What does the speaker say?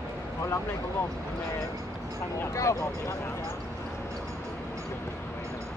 我諗你嗰個唔知咩新人嗰個叫咩啊？